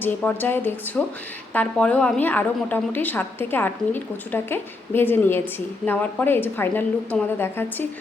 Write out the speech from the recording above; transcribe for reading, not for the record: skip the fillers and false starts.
যে পর্যায়ে দেখছো, তারপরেও আমি আরও মোটামুটি 7 থেকে 8 মিনিট কচুটাকে ভেজে নিয়েছি। নেওয়ার পরে এই যে ফাইনাল লুক তোমাদের দেখাচ্ছি।